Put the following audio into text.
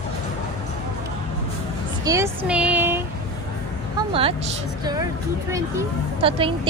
Excuse me. How much? Sir, 220. 220.